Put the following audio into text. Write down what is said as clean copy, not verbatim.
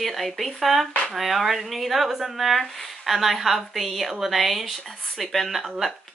Ibiza. I already knew that was in there. And I have the Laneige Sleeping Lip.